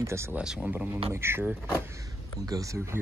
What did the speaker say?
Think that's the last one, but I'm gonna make sure we'll go through here.